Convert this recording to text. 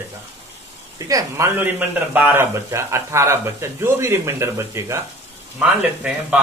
ठीक है, मान लो रिमाइंडर 12 बचा, 18 बचा, जो भी रिमाइंडर बचेगा, मान लेते हैं।